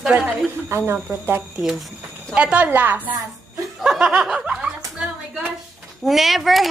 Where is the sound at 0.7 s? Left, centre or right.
Right.